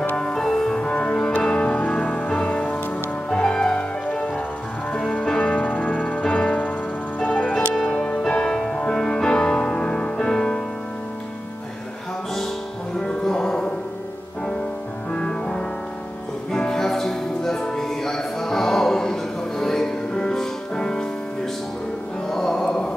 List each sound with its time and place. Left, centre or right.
0.1 s music: centre
3.3 s music: centre
7.7 s music: centre
13.0 s music: centre
15.0 s music: centre
22.3 s music: centre
22.7 s a sound: left